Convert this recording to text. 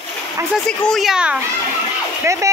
Asa si Kuya? Bebe!